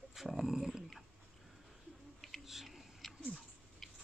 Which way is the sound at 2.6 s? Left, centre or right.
Centre.